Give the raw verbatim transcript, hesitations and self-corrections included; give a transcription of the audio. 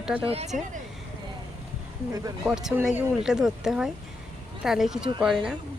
ধরছে, কচ্ছপ নাকি উল্টে ধরতে হয়, তাহলে কিছু করে না।